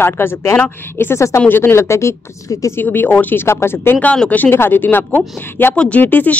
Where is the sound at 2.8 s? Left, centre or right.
Left.